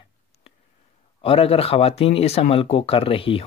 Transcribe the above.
और अगर ख़वातीन इस अमल को कर रही।